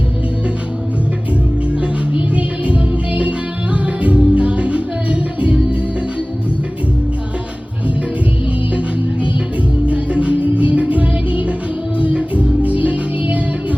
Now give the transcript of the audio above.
தாங்கினேன் உன்னை நான் தாயின் கருவில். காத்திடுவேன் உன்னை கண்ணின் மணி போல் ஜீவிய.